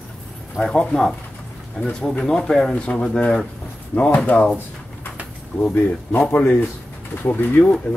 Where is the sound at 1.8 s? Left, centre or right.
Centre.